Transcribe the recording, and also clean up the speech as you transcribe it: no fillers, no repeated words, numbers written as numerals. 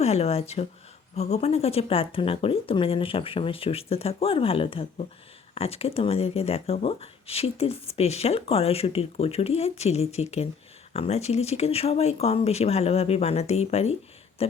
ভালো আছো। ভগবানের কাছে প্রার্থনা করি তোমরা যেন সবসময় সুস্থ থাকো আর ভালো থাকো। আজকে তোমাদেরকে দেখাবো শীতের স্পেশাল কড়াইশুটির কচুরি আর চিলি চিকেন। আমরা চিলি চিকেন সবাই কম বেশি ভালোভাবে বানাতেই পারি, তবে